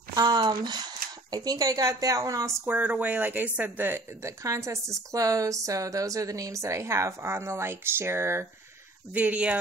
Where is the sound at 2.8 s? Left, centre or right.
Right.